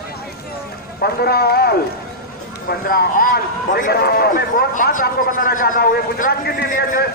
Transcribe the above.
15 all. 15 all. देखिए दोस्तों, मैं बहुत बात आपको बताना चाहता हूँ, ये गुजरात की टीम ये।